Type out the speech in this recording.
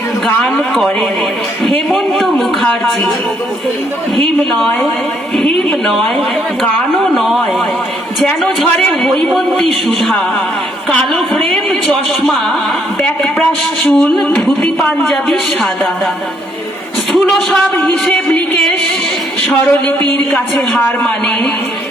গান করেন হেমন্ত মুখার্জি। হিম নয়, হিম নয়, গানও নয়, যেন ঝরে হৈমন্তী সুধা। কালো ফ্রেম চশমা, ব্যাকব্রাশ চুল, ধুতি পাঞ্জাবি সাদা। স্থূল সব হিসেব নিকেশ স্বরলিপির কাছে হার মানে।